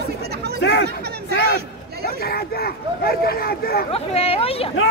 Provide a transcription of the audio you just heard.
سيف سيف، ارجع يا قداح، ارجع يا قداح. روح يا يويا.